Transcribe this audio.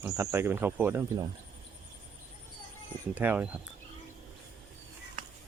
ถัดไปก็เป็นข้าวโพดนะพี่น้อง ปลูกเป็นแถวเลยครับ